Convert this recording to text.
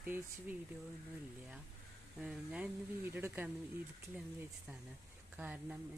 പ്രത്യേകിച്ച് വീഡിയോ ഒന്നുമില്ല. ഞാൻ ഇന്ന് വീഡിയോ എടുക്കാൻ എടുക്കില്ലെന്ന് വിചാരിച്ചതാണ്. കാരണം